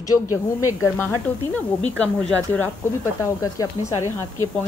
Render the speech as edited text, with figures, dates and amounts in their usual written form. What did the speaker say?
जो गेहूं में गर्माहट होती है ना वो भी कम हो जाती है। और आपको भी पता होगा कि अपने सारे हाथ के पॉइंट।